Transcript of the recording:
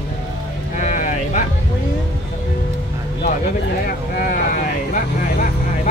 2, 3. Rồi quý vị nhìn thấy ạ. 2, 3, 2, 3, 2, 3.